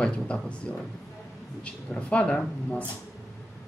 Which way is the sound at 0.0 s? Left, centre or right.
Centre.